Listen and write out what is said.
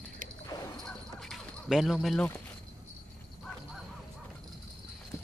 Bên luôn, bên luôn.